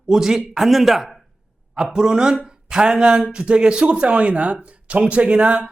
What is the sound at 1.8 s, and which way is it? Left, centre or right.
A man's voice, centre.